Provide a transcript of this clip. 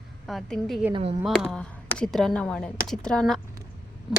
ತಿಂಡಿಗೆ ನಮ್ಮಮ್ಮ ಚಿತ್ರಾನ್ನ.